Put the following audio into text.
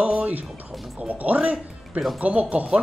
Y ¿cómo corre? Pero ¿cómo cojones?